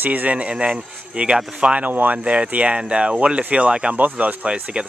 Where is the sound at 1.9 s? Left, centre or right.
Right.